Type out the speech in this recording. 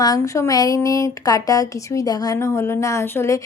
মাংস ম্যারিনেট কাটা কিছুই দেখানো হলো না আসলে।